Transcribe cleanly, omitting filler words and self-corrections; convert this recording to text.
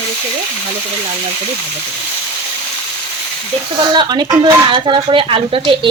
নেড়ে চেড়ে ভালো করে লাল লাল করে ভাজা করে। দেখতে পারলা অনেকক্ষণ ধরে নাড়াচাড়া করে আলুটাকে।